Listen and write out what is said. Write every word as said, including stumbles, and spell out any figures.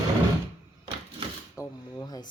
ต้มหมูให้